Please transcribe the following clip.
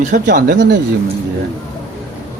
협정 안 된 건데, 지금 이제.